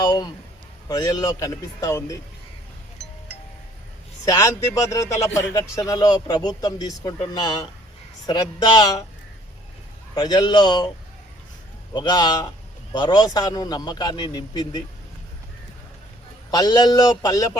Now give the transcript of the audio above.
ప్రజల్లో కనిపిస్తూ ఉంది. శాంతి భద్రతల పరిరక్షణలో ప్రభుత్వం తీసుకుంటున్న శ్రద్ధ ప్రజల్లో ఒక భరోసాను, నమ్మకాన్ని నింపింది. పల్లెల్లో పల్లె.